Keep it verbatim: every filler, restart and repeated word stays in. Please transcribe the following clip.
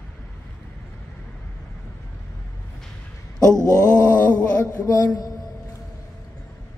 الله أكبر.